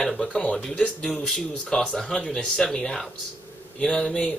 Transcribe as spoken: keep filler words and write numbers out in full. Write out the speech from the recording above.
But come on, dude, this dude's shoes cost a hundred and seventy dollars. You know what I mean?